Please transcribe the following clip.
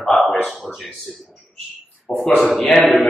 Pathways or gene signatures. Of course, at the end, we're